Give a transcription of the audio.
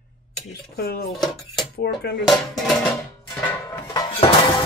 Just put a little fork under the pan.